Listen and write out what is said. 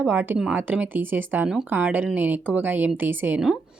వాటిని మాత్రమే తీసేస్తాను. కాడలు నేను ఎక్కువగా ఏం తీసేయను.